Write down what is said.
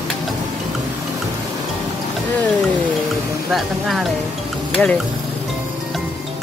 Dongkrak tengah le. Ya le.